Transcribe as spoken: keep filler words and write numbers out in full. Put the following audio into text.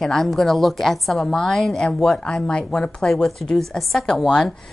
And I'm gonna look at some of mine and what I might wanna play with to do a second one.